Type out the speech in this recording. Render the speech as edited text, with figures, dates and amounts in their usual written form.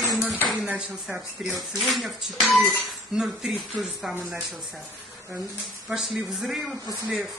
4:03 начался обстрел. Сегодня в 4:03 то же самое начался. Пошли взрывы, после.